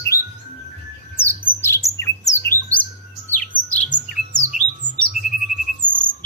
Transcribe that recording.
(no speech)